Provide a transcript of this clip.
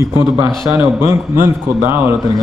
E quando baixar, né, o banco, mano, ficou da hora, tá ligado?